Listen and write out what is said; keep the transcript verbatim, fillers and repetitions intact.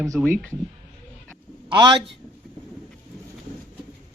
A week. আজ।